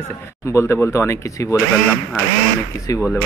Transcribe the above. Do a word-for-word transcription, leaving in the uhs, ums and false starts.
বলতে বলতে অনেক কিছুই বলে ফেললাম, আর অনেক কিছুই বলে।